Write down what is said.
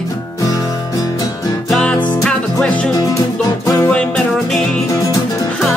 That's out the question, don't worry, matter of me.